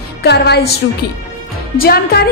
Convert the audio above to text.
कार्रवाई शुरू की। जानकारी।